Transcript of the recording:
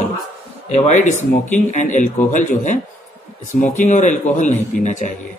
Avoid smoking and alcohol जो है, smoking और अल्कोहल नहीं पीना चाहिए।